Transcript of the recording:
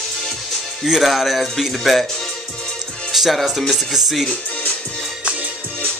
You hear the hot ass beat in the back. Shout outs to Mr. Conceited.